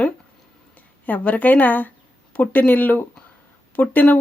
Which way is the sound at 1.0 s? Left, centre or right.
Left.